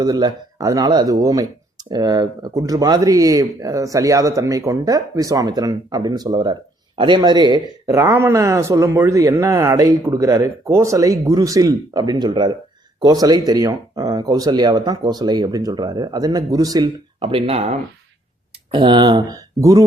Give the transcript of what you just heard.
இல்லை, அதனால அது ஓமை. குன்று மாதிரி சலியாத தன்மை கொண்ட விஸ்வாமித்திரன் அப்படின்னு சொல்ல வர்றாரு. அதே மாதிரி ராமனை சொல்லும் பொழுது என்ன அடை கொடுக்குறாரு? கோசலை குருசில் அப்படின்னு சொல்றாரு. கோசலை தெரியும், கௌசல்யாவை தான் கோசலை அப்படின்னு சொல்றாரு. அது என்ன குருசில் அப்படின்னா, குரு.